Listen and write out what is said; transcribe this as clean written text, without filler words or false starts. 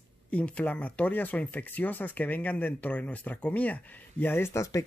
inflamatorias o infecciosas que vengan dentro de nuestra comida. Y a estas